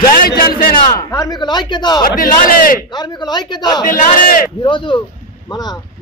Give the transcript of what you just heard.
జై జనసేన. కార్మికుల ఐక్యత, వర్ధిల్లాలి. కార్మికుల ఐక్యత. వర్ధిల్లాలి. ఈరోజు మన